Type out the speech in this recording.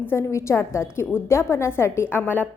जण विचारतात की उद्यापनासाठी आम्हाला.